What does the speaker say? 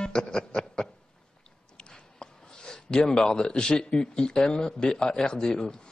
Guimbarde, Guimbarde.